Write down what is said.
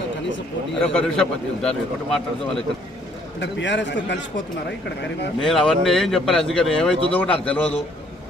అరే ఒక నిమిషం, దాన్ని ఒకటి మాట్లాడదాం వాళ్ళు ఇక్కడ. అంటే బీఆర్ఎస్ తో కలిసిపోతున్నారా ఇక్కడ కరీంనగర్? నేను అవన్నీ ఏం చెప్పాలి, అందుకని ఏమవుతుందో కూడా నాకు తెలియదు.